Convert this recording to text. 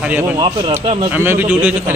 वहाँ पे रहता है। ଆମେ ବି ଯୋଉଠି ଅଛୁ।